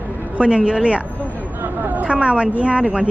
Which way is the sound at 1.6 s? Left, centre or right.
Right.